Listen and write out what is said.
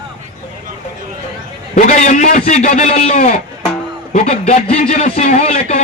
ఒక ఎంఆర్సి గదులలో ఒక గర్జించిన సింహం లెక్క.